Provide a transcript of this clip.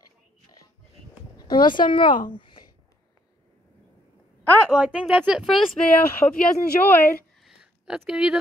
Unless I'm wrong. Alright, well, I think that's it for this video. Hope you guys enjoyed. That's going to be the